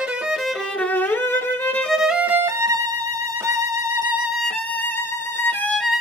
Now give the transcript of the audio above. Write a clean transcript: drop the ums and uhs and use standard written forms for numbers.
(no speech)